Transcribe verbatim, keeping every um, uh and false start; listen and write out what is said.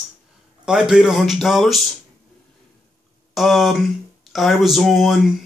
I paid a hundred dollars. Um, I was on.